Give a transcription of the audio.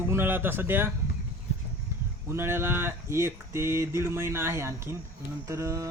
उन्हाळा आता सध्या उन्हाळ्याला 1 ते 1.5 महिना आहे आणखीन. नंतर.